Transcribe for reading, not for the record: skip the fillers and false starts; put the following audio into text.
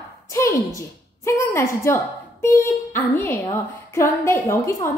Change. 생각나시죠? B 아니에요. 그런데 여기서는